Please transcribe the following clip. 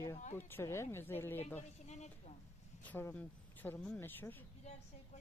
Bu çöreğin özelliği bu. Çorum'un meşhur.